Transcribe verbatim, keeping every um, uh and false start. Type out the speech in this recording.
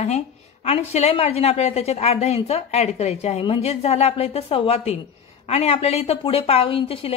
आहे आणि शिलाई मार्जिन आपल्याला त्याच्यात अर्धा इंच ॲड करायचे आहे, म्हणजेच झालं आपलं इथं सव्वा तीन. आणि आपल्याला इथं पुढे पाव इंच शिलाई.